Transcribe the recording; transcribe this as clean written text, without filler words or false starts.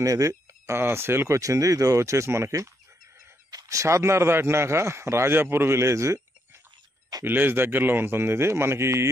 అనేది సేల్కి వచ్చింది. ఇది వచ్చేసి మనకి షాద్నగర్ దాటినాక రాజాపూర్ విలేజ్ దగ్గరలో ఉంటుంది. ఇది మనకి.